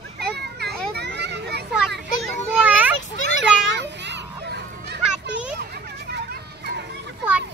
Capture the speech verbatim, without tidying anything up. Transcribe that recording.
Forty, वो है twelve, thirteen, forty.